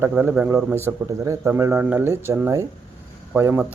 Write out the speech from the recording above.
ಕರ್ನಾಟಕದಲ್ಲಿ ಬೆಂಗಳೂರು, ಮೈಸೂರು ಕೊಟ್ಟಿದ್ದಾರೆ. ತಮಿಳುನಾಡಿನಲ್ಲಿ ಚೆನ್ನೈ, ಕೊಯಮತ್ತೂರು.